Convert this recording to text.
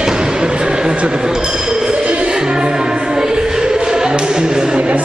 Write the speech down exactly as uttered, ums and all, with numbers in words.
Планшета.